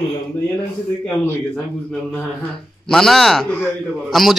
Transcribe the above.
কেমন হয়ে গেছে আমি বুঝলাম না। মানা আম্মু।